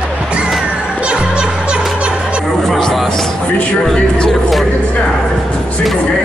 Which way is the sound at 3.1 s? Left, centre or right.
Centre.